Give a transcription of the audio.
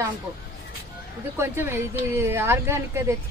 Shampoo ఇది కొంచెం, ఇది ఆర్గానిక్గా.